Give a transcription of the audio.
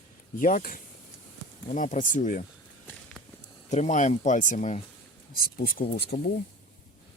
Як вона працює? Тримаємо пальцями спускову скобу.